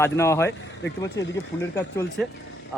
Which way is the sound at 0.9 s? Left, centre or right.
Left.